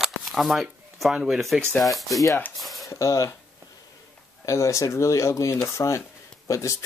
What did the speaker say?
I might find a way to fix that. But yeah, as I said, really ugly in the front, but this